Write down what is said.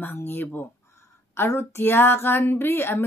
Mangibo. Aru dia khan bi ami.